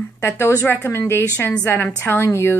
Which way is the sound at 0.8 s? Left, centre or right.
Left.